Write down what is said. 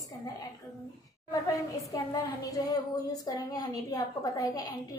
इसके अंदर ऐड कर दूँगी। नंबर पर हम इसके अंदर हनी जो है वो यूज़ करेंगे। हनी भी आपको पता है कि एंटी